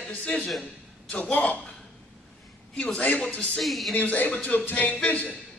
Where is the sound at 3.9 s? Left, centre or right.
Left.